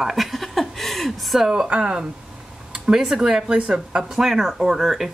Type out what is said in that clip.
So basically I placed a planner order, if